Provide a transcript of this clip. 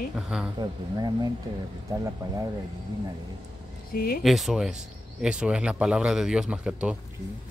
Ajá. Pero primeramente respetar la palabra divina de Él. Sí. Eso es la palabra de Dios más que todo. Sí.